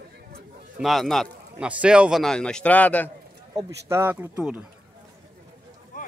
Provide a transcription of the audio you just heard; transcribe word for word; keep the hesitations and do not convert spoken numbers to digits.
Na, na, na selva, na, na estrada. Obstáculo, tudo.